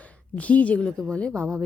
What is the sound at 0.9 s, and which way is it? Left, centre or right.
Speech, left.